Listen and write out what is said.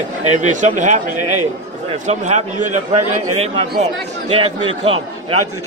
And if something happened, hey, if something happened, you end up pregnant, it ain't my fault. They asked me to come, and I just.